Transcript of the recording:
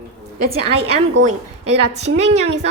그렇지, I am going. 얘들아, 진행형이.